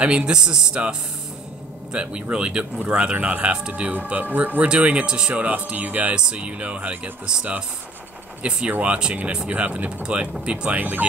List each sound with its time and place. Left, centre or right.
0.0 s speech: right
8.4 s speech: right
10.8 s speech: right